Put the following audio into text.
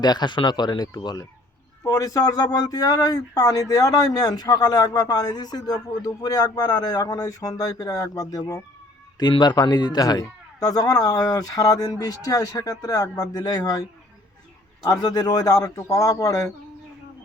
দেখাশোনা করেন একটু বলেন। পরিচর্যা বলতে আর ওই পানি দেওয়াটাই মেন। সকালে একবার পানি দিচ্ছি, দুপুরে একবার, আর এখন ওই সন্ধ্যায় প্রায় একবার দেবো। তিনবার পানি দিতে হয়। তা যখন সারাদিন বৃষ্টি হয় সেক্ষেত্রে একবার দিলেই হয়, আর যদি রোদ আর একটু কড়া পড়ে।